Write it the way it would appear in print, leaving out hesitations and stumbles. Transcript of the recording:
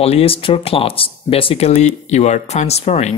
Polyester cloths. Basically, you are transferring